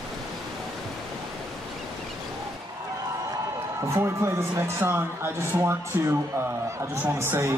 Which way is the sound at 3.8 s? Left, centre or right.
Right.